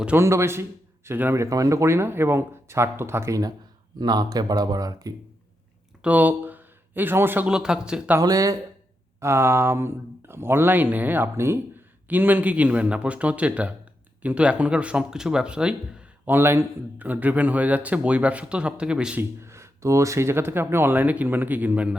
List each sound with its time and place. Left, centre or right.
0.2 s speech: right
1.5 s speech: right
4.0 s speech: right
6.0 s a sound: centre
7.4 s speech: centre
8.2 s speech: right
9.2 s speech: right; by 16.3 s centre
16.3 s a man's voice: right; by 19.2 s centre
19.4 s a man's voice: right; by 21.9 s centre